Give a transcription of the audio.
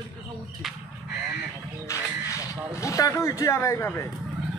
গোটাটা উঠে যাবে এইভাবে।